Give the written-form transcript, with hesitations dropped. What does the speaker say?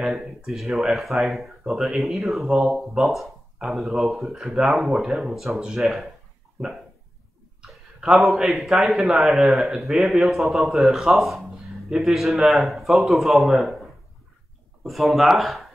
En het is heel erg fijn dat er in ieder geval wat aan de droogte gedaan wordt, hè, om het zo te zeggen. Nou, gaan we ook even kijken naar het weerbeeld wat dat gaf. Dit is een foto van vandaag.